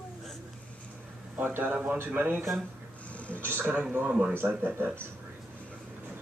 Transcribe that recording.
What, Dad have one too many again? You just gotta ignore him when he's like that, Debs.